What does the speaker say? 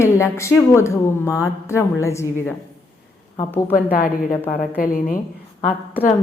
ലക്ഷ്യബോധവും മാത്രമുള്ള ജീവിതം. അപ്പൂപ്പൻ താടിയുടെ പറക്കലിനെ അത്ര.